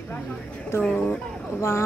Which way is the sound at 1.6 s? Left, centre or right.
Left.